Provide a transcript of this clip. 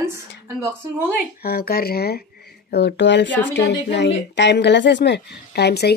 Unboxing हो गई? हाँ कर रहे हैं। और 12:59 टाइम गलत है इसमें, टाइम सही।